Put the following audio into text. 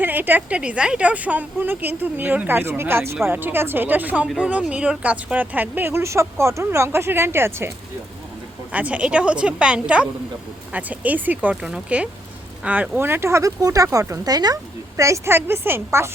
এটা একটা ডিজাইন, এটাও সম্পূর্ণ কিন্তু মিরর কারচুপি কাজ করা, ঠিক আছে? এটা সম্পূর্ণ মিরর কাজ করা থাকবে। এগুলো সব কটন, রং কষের গ্যারান্টি আছে। আচ্ছা, এটা হচ্ছে প্যান্টটা। আচ্ছা, এসি কটন, ওকে। আর ওনাটা হবে কোটা কটন, তাই না? প্রাইস থাকবে সেম।